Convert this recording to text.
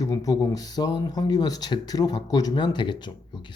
분포곡선 확률변수 Z로 바꿔주면 되겠죠. 여기서.